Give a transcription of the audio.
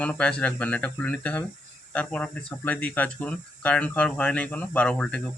কোনো প্যাচ রাখবেন না, এটা খুলে নিতে হবে। তারপর আপনি সাপ্লাই দিয়ে কাজ করুন, কারেন্ট খাওয়ার ভয় নেই কোনো, 12 ভোল্টে কেউ।